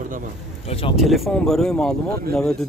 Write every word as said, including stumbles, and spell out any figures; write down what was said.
Телефон барои маълумот.